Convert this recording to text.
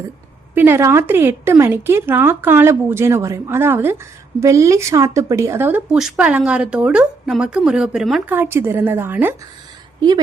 പിന്നെ രാത്രി 8 മണിക്ക് രാക്കാല പൂജ എന്ന് പറയും. അതായത് വെള്ളി ശാത്തുപ്പടി, അതായത് പുഷ്പ അലങ്കാരത്തോട് നമുക്ക് മുരുകപ്പെരുമാൻ കാഴ്ച തരുന്നതാണ്. ഈ.